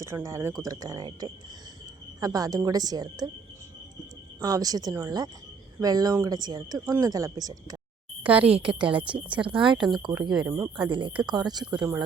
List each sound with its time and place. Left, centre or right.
0.0 s speech: centre
4.4 s speech: centre
9.6 s speech: right
10.9 s speech: right
11.8 s speech: centre